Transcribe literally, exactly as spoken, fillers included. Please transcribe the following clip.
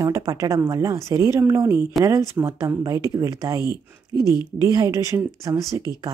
చెమట పట్టడం వల్ల శరీరంలోని మినరల్స్ మొత్తం బయటికి వెళుతాయి. ఇది డీహైడ్రేషన్ సమస్యకి.